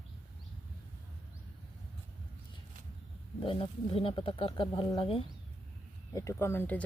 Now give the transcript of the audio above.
ধনিয়া পাতা কার কার ভালো লাগে একটু কমেন্টে।